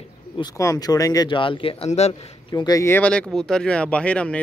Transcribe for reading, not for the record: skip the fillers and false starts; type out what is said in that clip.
उसको हम छोड़ेंगे जाल के अंदर, क्योंकि ये वाले कबूतर जो हैं बाहर हमने।